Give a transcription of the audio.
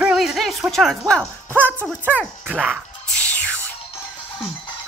Really, they switch out as well. Cloud to return. Cloud.